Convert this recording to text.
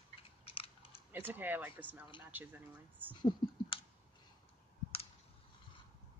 It's okay, I like the smell of matches anyways.